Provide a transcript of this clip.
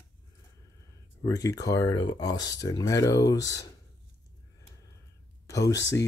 Rookie card of Austin Meadows. Posey.